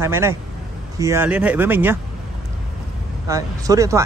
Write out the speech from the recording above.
Hai máy này thì liên hệ với mình nhé. Đấy, số điện thoại.